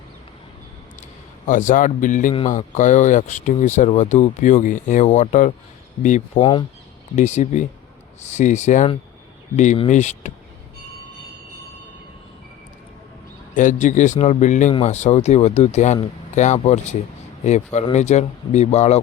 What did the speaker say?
Hazard બિલ્ડિંગમાં કયો extinguisher વધુ ઉપયોગી? A water, B foam DCP, C sand, D mist. Educational બિલ્ડિંગમાં સૌથી વધુ ધ્યાન ક્યાં પર છે? એ ફર્નિચર, બી બાળકો.